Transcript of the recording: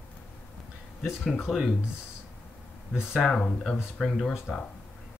This concludes the sound of a spring doorstop.